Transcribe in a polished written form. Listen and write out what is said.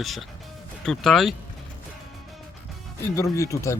Się tutaj i drugi tutaj.